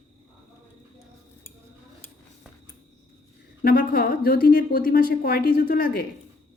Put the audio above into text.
Number খ, যতীনের প্রতি মাসে কয়টি জুতো লাগে?